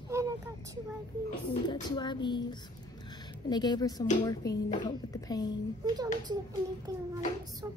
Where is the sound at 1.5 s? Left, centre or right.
Centre.